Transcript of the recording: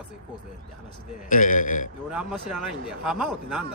行こうぜって話で、で俺あんま知らないんで、浜尾ってなんだ。